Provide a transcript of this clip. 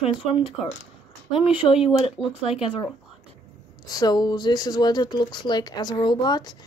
Transform into car. Let me show you what it looks like as a robot. So this is what it looks like as a robot.